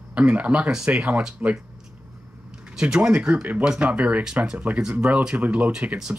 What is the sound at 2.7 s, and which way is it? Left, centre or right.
Speech, centre.